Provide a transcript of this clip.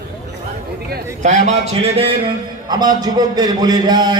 তাই আমার ছেলেদের, আমার যুবকদের বলে যায়।